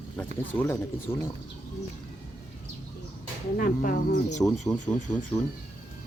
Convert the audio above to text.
น่าจะเป็นศูนย์แล้วนะเป็นศูนย์แล้ว แล้วน้ำเปล่าเฮาเด้ 0 0 0 0 0